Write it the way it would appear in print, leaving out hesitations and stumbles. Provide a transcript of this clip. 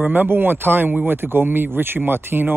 Remember one time we went to go meet Richie Martino.